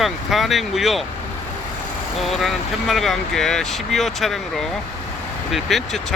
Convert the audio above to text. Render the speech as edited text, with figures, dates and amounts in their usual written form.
탄핵 무효 라는 팻말과 함께 12호 차량으로 우리 벤츠.